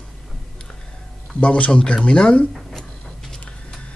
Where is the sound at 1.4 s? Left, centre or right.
Left.